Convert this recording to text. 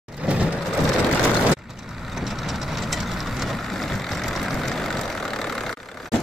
(no speech)